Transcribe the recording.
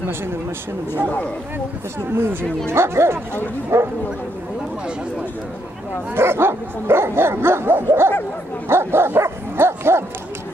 Машины в машину, блин. Это ж мы уже не.